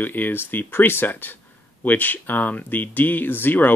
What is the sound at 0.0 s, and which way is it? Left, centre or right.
Speech, left.